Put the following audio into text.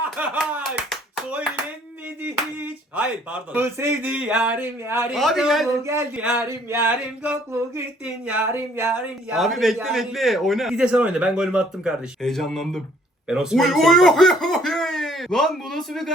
Söylenmedi hiç. Hayır, pardon. Bu sevdi yarim yarim. Abi geldi. Geldi yarim yarim koklu gittin yarim yarim yarim. Abi bekle yarim. bekle oyna. Bir de sen oyna, ben golümü attım kardeşim. Heyecanlandım. Ben o Oy oy oy oy. Lan bu nasıl bir